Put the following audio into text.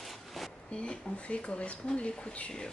Et on fait correspondre les coutures.